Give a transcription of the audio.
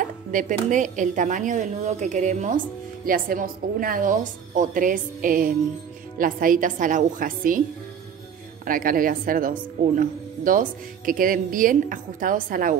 Depende el tamaño del nudo que queremos, le hacemos una, dos o tres lazaditas a la aguja, ¿sí? Ahora acá le voy a hacer dos, uno, dos, que queden bien ajustados a la aguja.